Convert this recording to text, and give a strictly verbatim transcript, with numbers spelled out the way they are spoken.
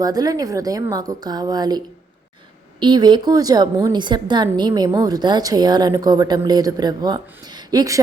వదలని హృదయం మాకు కావాలి. ఈ వేకువజాము నిశ్శబ్దాన్ని మేము వృధా చేయాలనుకోవటం లేదు ప్రభువా. ఈ క్ష.